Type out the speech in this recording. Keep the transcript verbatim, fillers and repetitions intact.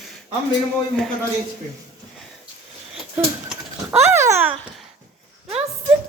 Ama benim oyum o kadar yetmiyor. Aa! Nasıl?